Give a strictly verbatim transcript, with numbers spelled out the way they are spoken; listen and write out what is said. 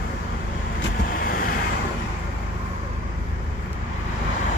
(no speech)